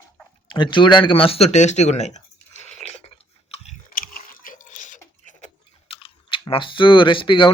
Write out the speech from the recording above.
ఇది చూడడానికి మస్తు టేస్టీగా ఉన్నాయి. మస్తు రెసిపీగా.